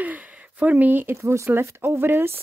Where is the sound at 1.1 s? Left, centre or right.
Right.